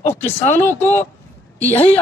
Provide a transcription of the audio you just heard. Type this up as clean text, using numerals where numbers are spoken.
और किसानों को यही।